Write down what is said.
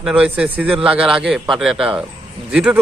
আপনার রয়েছে সিজন লাগার আগে পাটের একটা যেটুকু।